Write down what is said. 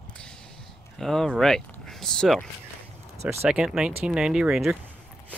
All right, so it's our second 1990 Ranger.